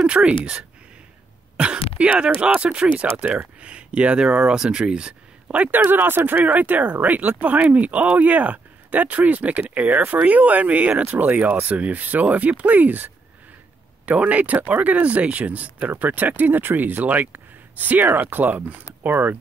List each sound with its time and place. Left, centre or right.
0.0 s speech: centre
5.7 s speech: right
15.9 s speech: right